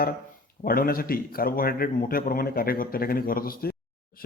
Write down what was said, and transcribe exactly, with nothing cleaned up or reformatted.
वाढवण्यासाठी कार्बोहायड्रेट मोठ्या प्रमाणे कार्य त्या ठिकाणी करत असते.